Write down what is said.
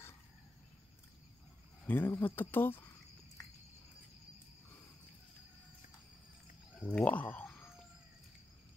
Miren cómo está todo. Wow.